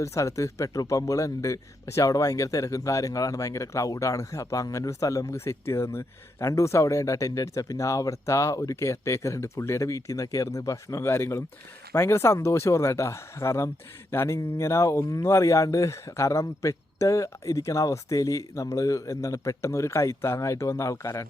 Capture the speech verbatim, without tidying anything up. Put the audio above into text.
ഒരു സ്ഥലത്ത് പെട്രോൾ പമ്പുകളുണ്ട്, പക്ഷെ അവിടെ ഭയങ്കര തിരക്കും കാര്യങ്ങളാണ്, ഭയങ്കര ക്രൗഡാണ്. അപ്പോൾ അങ്ങനെ ഒരു സ്ഥലം നമുക്ക് സെറ്റ് ചെയ്ത് തന്ന് രണ്ട് ദിവസം അവിടെ ഉണ്ടാ ടെന്റ് അടിച്ചാൽ. പിന്നെ അവിടുത്തെ ഒരു കെയർ ടേക്കർ ഉണ്ട്, പുള്ളിയുടെ വീട്ടിൽ നിന്നൊക്കെ ആയിരുന്നു ഭക്ഷണവും കാര്യങ്ങളും. ഭയങ്കര സന്തോഷമായിരുന്നു കേട്ടാ. കാരണം ഞാനിങ്ങനെ ഒന്നും അറിയാണ്ട്, കാരണം പെട്ട് ഇരിക്കണ അവസ്ഥയിൽ നമ്മൾ എന്താണ് പെട്ടെന്നൊരു കൈത്താങ്ങായിട്ട് വന്ന ആൾക്കാരാണ്.